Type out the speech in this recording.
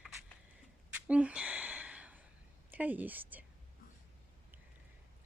Хай їсть.